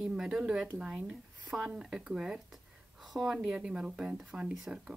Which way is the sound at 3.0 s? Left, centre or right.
Centre.